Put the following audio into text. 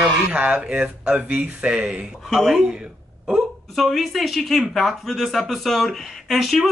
We have is Avice. Who? I'll let you. Ooh. So Avice, she came back for this episode, and she was